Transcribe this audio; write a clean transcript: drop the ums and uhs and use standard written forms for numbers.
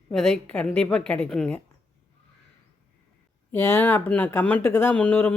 விதை கண்டிப்பாக கிடைக்குங்க. ஏன் அப்படின்னா கமெண்ட்டுக்கு தான் 300.